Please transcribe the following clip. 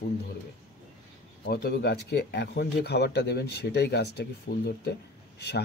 ফুল ধরবে। অতএব গাছকে এখন যে খাবারটা দেবেন সেটাই গাছটাকে ফুল ধরতে সাহায্য।